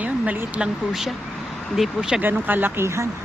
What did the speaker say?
Maliit lang po siya. Hindi po siya ganun kalakihan.